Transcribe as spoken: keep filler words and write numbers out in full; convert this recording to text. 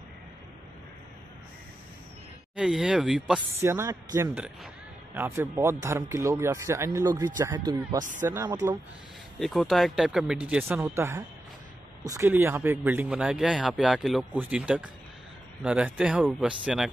यह है विपश्यना केंद्र। यहाँ पे बौद्ध धर्म के लोग या फिर अन्य लोग भी चाहें तो विपश्यना मतलब एक होता है, एक टाइप का मेडिटेशन होता है, उसके लिए यहाँ पे एक बिल्डिंग बनाया गया है। यहाँ पे आके लोग कुछ दिन तक न रहते हैं और विपश्यना।